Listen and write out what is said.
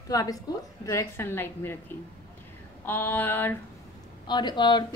तो आप इसको डायरेक्ट सनलाइट में रखें। और